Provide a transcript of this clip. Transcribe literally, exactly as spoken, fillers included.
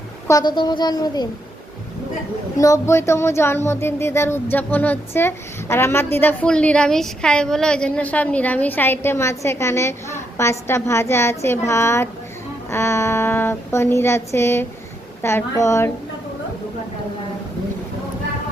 কততম জন্মদিন? নব্বইতম জন্মদিন দিদার উদযাপন হচ্ছে। আর আমার দিদা ফুল নিরামিষ খায় বলে ওই জন্য সব নিরামিষ আইটেম আছে এখানে। পাঁচটা ভাজা আছে, ভাত, পনির আছে, তারপর।